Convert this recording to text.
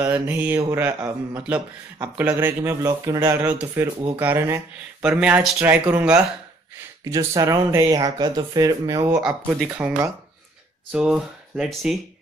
नहीं ये हो रहा, मतलब आपको लग रहा है कि मैं ब्लॉग क्यों नहीं डाल रहा हूँ, तो फिर वो कारण है। पर मैं आज ट्राई करूँगा कि जो सराउंड है यहाँ का, तो फिर मैं वो आपको दिखाऊंगा। So let's see.